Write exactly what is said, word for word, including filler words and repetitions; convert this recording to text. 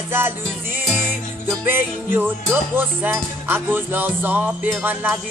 Jalousie, de pays to prochain, à cause l'argent, rend la vie.